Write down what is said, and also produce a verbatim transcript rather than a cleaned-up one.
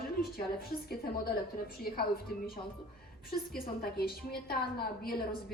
Zauważyliście, ale wszystkie te modele, które przyjechały w tym miesiącu, wszystkie są takie śmietana, biel.